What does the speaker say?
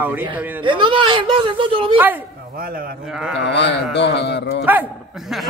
Ahorita viene el No, el 2, yo lo vi. ¡Ay! Cabal agarró. Cabal, el 2 agarró. ¡Ay!